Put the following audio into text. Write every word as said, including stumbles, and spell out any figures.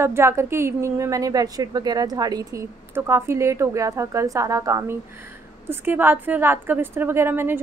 तब जा कर के इवनिंग में मैंने बेडशीट वगैरह झाड़ी थी, तो काफ़ी लेट हो गया था कल सारा काम ही। उसके बाद फिर रात का बिस्तर वगैरह मैंने।